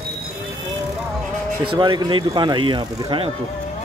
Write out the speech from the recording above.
इस बार एक नई दुकान आई है यहाँ पे, दिखाएं आपको।